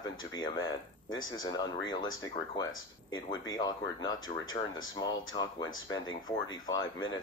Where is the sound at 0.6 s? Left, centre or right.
Left.